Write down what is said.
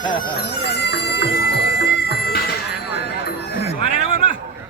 มาได้แล้วมา